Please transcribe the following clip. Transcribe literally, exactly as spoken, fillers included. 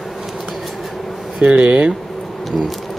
필립. 음.